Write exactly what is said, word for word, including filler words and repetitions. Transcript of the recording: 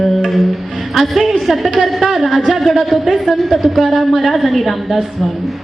असे हे शतकर्ता राजा घडत होते संत तुकाराम महाराज आणि रामदास स्वामी.